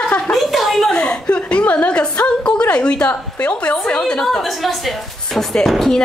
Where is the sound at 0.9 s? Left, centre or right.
Left.